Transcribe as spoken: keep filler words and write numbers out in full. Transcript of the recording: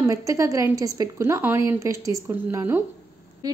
మెత్తగా గ్రైండ్ చేసి పెట్టుకున్న ఆనియన్ పేస్ట్ తీసుకుంటున్నాను.